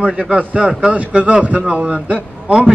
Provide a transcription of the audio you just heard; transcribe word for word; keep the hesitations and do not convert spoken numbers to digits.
Gazeteci arkadaş gözaltına alındı. on.